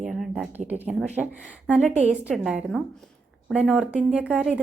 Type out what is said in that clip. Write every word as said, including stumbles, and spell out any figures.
ഉണ്ടാക്കിയിട്ടിരിക്കുന്നത്. പക്ഷേ നല്ല ടേസ്റ്റ് ഉണ്ടായിരുന്നു. ഇവിടെ നോർത്ത് ഇന്ത്യക്കാർ ഇത്.